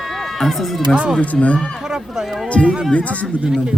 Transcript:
앞서서도 말씀드렸지만 제 이름 외치신 분들만.